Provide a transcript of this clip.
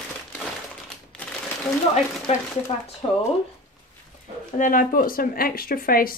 They're not expensive at all. And then I bought some extra face